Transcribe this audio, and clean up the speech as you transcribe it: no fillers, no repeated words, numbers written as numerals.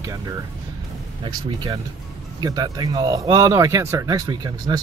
Weekend or next weekend. Get that thing all... Well, no, I can't start next weekend because next